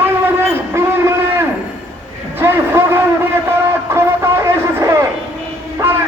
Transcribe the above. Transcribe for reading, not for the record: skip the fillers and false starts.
বাংলাদেশ বিনির্মাণের যে স্লোগান দিয়ে তারা ক্ষমতায় এসেছে, তারা।